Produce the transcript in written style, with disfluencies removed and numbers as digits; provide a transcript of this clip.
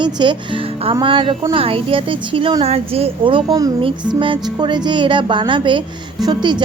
বানিয়েছে। আমার কোনো আইডিয়াতে ছিল না যে ওরকম মিক্স ম্যাচ করে যে এরা বানাবে। সত্যি।